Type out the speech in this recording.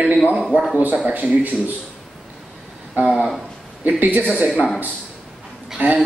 Depending on what course of action you choose. It teaches us economics. And